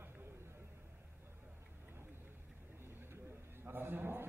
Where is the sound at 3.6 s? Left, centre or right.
Right.